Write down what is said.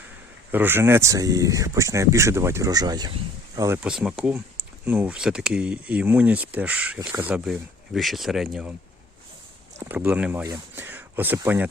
Розженеться і почне більше давати врожай. Але по смаку, ну, все-таки і імунність теж, я б сказав би, вище середнього. Проблем немає. Осипання.